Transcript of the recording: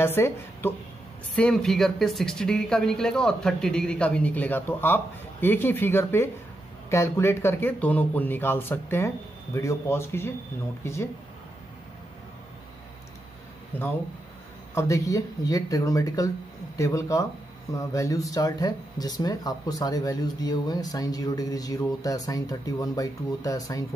ऐसे तो same figure पे 60 डिग्री का भी निकलेगा और 30 डिग्री का भी निकलेगा, तो आप एक ही फिगर पे कैलकुलेट करके दोनों को निकाल सकते हैं। वीडियो पॉज कीजिए, नोट कीजिए। नाउ अब देखिए ये ट्रिग्नोमेट्रिकल टेबल का वैल्यूज चार्ट है जिसमें आपको सारे वैल्यूज दिए हुए हैं। साइन 0 डिग्री 0 होता है, साइन 31/2 होता है, साइन।